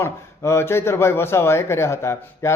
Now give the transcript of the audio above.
પણ ચૈતરભાઈ વસાવાએ કર્યા હતા.